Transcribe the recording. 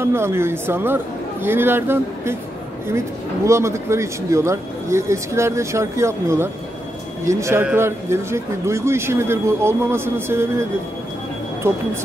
Anıyor insanlar. Yenilerden pek ümit bulamadıkları için diyorlar. Eskilerde şarkı yapmıyorlar. Yeni şarkılar gelecek mi? Duygu işi midir bu? Olmamasının sebebi nedir? Toplumsal